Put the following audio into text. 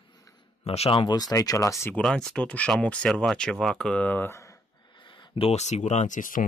Așa am văzut aici la siguranțe, totuși am observat ceva că două siguranțe sunt.